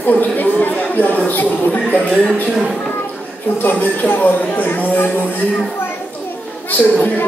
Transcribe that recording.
Continue e abençoando ricamente, juntamente agora com a irmã Eloí, servindo.